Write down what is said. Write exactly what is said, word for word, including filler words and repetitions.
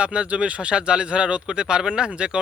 আপনার জমির শশার জালি ঝরা রোধ করতে পারবেন না, যে।